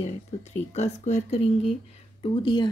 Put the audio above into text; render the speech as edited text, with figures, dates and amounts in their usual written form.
है तो 3 का स्क्वायर करेंगे, 2 दिया।